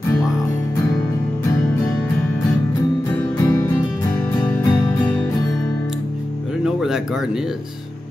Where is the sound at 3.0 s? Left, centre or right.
Centre.